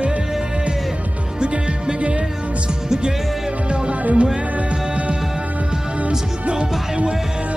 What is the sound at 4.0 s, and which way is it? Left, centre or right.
Music, right.